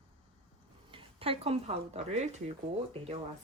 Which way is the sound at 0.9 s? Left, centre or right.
Centre.